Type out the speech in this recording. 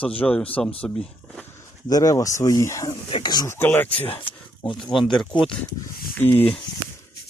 Саджаю сам собі дерева свої, я кажу, в колекцію. От Вандеркот і.